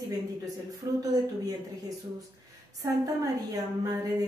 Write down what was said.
Y bendito es el fruto de tu vientre, Jesús. Santa María, Madre de